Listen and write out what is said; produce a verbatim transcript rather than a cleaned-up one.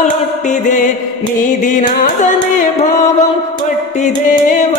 లొట్టిదే, నీది నాదనే భావం పట్టిదే.